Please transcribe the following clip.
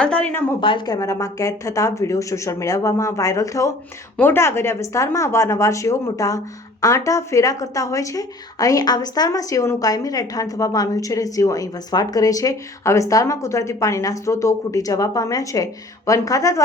માલધારીના mobile કેમેરામાં કેદ થતા વિડીયો સોશિયલ મીડિયામાં વાયરલ થયો. મોટા આગરિયા વિસ્તારમાં અવારનવાર સિંહો મોટા આંટા ફેરા કરતા હોય છે. અહીં આ વિસ્તારમાં સિંહોનું કાયમી રહેઠાણ થવા પામ્યું છે અને સિંહો અહીં વસવાટ કરે છે. આ વિસ્તારમાં કુદરતી પાણીના સ્ત્રોતો ખૂટી જવા પામ્યા છે. વન ખાતા દ્વારા.